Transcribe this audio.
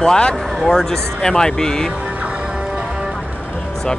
Black or just MIB. So I've